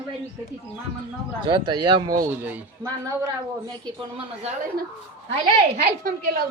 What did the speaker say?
જોતા એમ હોવું જોઈએ. માં નવરાવો મેં કી પણ મને જાળે ને. હાલ એ, હાલ ફમકે લાવ.